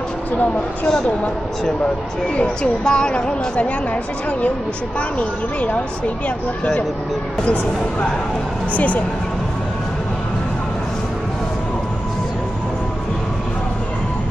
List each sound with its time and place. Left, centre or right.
0.8 s a woman's voice: centre
2.3 s a woman's voice: left
5.7 s a woman's voice: left
8.7 s speech: left